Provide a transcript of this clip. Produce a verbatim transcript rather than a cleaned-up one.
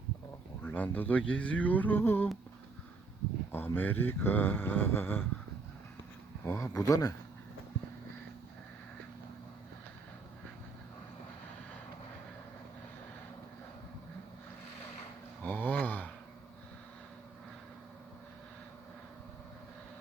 Orlando'da geziyorum. Amerika. Aa, bu da ne? Aa.